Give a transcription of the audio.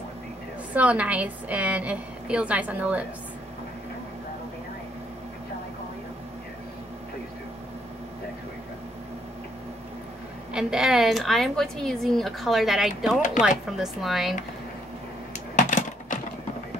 So nice, and it feels nice on the lips. Yes, please do. Next week. And then I am going to be using a color that I don't like from this line.